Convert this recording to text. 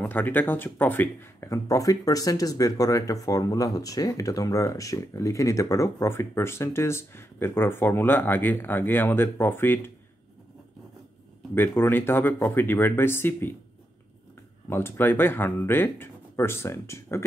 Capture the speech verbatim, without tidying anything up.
Thirty টাকা হচ্ছে profit. এখন প্রফিট পার্সেন্টেজ বের করার একটা ফর্মুলা হচ্ছে, এটা তোমরা লিখে নিতে পারো। প্রফিট পার্সেন্টেজ বের করার ফর্মুলা, আগে আগে আমাদের প্রফিট বের করে নিতে হবে, profit divide by C P multiply by hundred percent, okay.